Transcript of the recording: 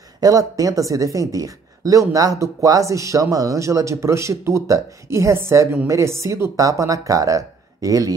Ela tenta se defender. Leonardo quase chama Ângela de prostituta e recebe um merecido tapa na cara. Ele